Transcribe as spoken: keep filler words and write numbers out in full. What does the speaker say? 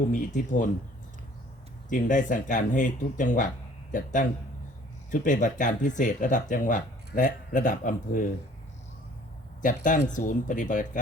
มีอิทธิพล จึงได้สั่งการให้ทุกจังหวัดจัดตั้ง ชุดปฏิบัติการพิเศษระดับจังหวัดและระดับอำเภอ จัดตั้งศูนย์ปฏิบัติการ